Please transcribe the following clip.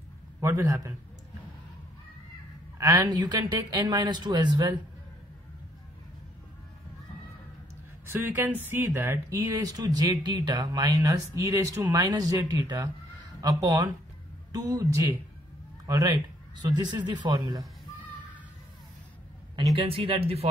What will happen? And you can take n minus 2 as well. So you can see that e raised to j theta minus e raised to minus j theta upon 2j. Alright, so this is the formula, and you can see that the